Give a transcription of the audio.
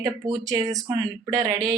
అయితే పూజ చేసేసుకుని నేను ఇప్పుడే రెడీ.